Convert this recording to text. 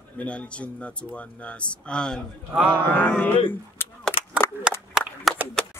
من الجنة والناس. آمين. آمين.